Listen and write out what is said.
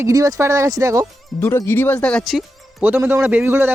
গিরিবাজ পায়রা দেখাচ্ছি, দেখো দুটো গিরিবাজ দেখাচ্ছি। প্রথমে তোমরা বেবিগুলো দেখো।